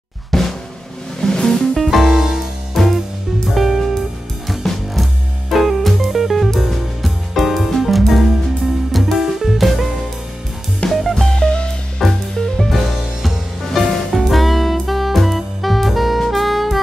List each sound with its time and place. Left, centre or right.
0.3 s drum: centre
1.2 s music: centre
1.8 s music: centre
2.8 s music: centre
10.9 s music: centre
11.3 s music: left
12.0 s music: centre
14.2 s saxophone: centre